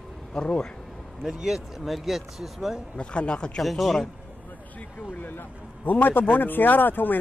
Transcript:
نروح. ما لقيت شو اسمه؟ بس خلينا ناخذ كم صوره. مكسيكي ولا لا؟ هم يطبون بسياراتهم.